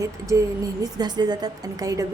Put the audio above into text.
जे नेहमीच घासले जातात आणि काही डबे.